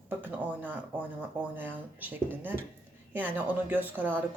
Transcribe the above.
Bakın oynayan şeklini. Yani onu göz kararı.